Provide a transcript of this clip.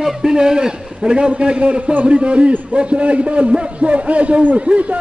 Binnenhangen. En dan gaan we kijken naar de favoriet hier op zijn eigen baan, Max van Eindhoven.